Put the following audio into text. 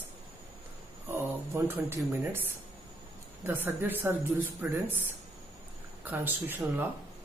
120 minutes. The subjects are jurisprudence, constitutional law,